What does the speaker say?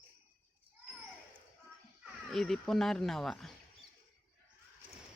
ఇది పునర్నవ.